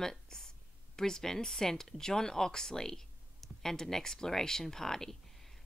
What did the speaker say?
Brisbane sent John Oxley and an exploration party.